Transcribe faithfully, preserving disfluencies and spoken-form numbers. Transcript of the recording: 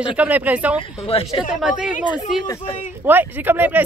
J'ai comme l'impression, je suis toute émotive moi aussi. Ouais, j'ai comme l'impression.